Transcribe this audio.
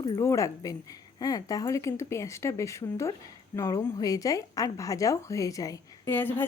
লো রাখবেন, হ্যাঁ, তাহলে কিন্তু পেঁয়াজটা বেশ সুন্দর নরম হয়ে যায় আর ভাজাও হয়ে যায়। পেঁয়াজ ভাজা।